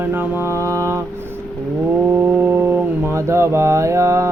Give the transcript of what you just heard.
নমঃ। ওং মাধবায়।